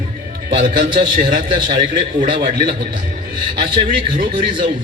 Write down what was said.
पालकांचा शहरातल्या शाळेकडे ओढा वाढलेला होता. अशा वेळी घरोघरी जाऊन.